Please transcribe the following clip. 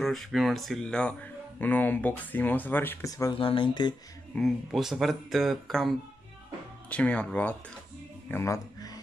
Și bine v-am găsit la un nou unboxing. O să vă arăt și pe față, dar înainte o să vă arăt cam ce mi-am luat.